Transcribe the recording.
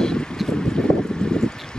(no speech)